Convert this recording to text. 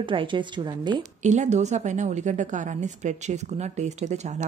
Try చేసి చూడండి. ఇలా దోశ పైన ఉల్లిగడ్డ కారాన్ని స్ప్రెడ్ చేసుకున్న టేస్ట్ అయితే చాలా